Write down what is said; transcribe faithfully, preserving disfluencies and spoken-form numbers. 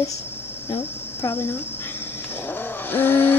No, probably not. Mm.